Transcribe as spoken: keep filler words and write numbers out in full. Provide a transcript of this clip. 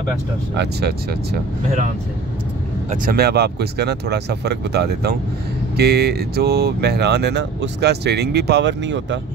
Best है। अच्छा अच्छा अच्छा मेहरान से। अच्छा, मैं अब आपको इसका ना थोड़ा सा फ़र्क बता देता हूँ कि जो मेहरान है ना, उसका स्टीयरिंग भी पावर नहीं होता।